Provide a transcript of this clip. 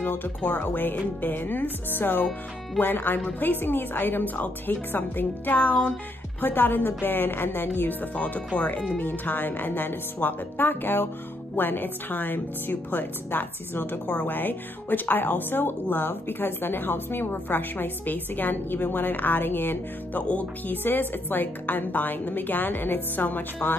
Decor away in bins. So when I'm replacing these items, I'll take something down, put that in the bin, and then use the fall decor in the meantime, and then swap it back out when it's time to put that seasonal decor away, which I also love because then it helps me refresh my space again. Even when I'm adding in the old pieces, it's like I'm buying them again, and it's so much fun.